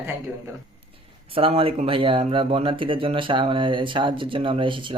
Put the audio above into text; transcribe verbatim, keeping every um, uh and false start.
Thank you uncle. আসসালামু আলাইকুম ভাইয়া, আমরা বন্যার্থীদের জন্য সা- মানে সাহায্যের জন্য আমরা এসেছিলাম।